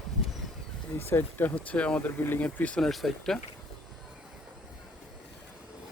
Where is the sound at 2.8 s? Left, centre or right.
Centre.